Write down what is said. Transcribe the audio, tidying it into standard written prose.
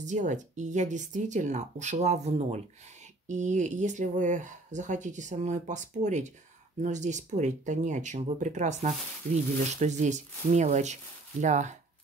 Сделать, и я действительно ушла в ноль. И если вы захотите со мной поспорить, но здесь спорить-то не о чем. Вы прекрасно видели, что здесь мелочь для